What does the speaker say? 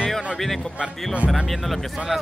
No olviden compartirlo, estarán viendo lo que son las